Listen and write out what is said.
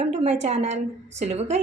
Welcome to my channel. సులువుగా.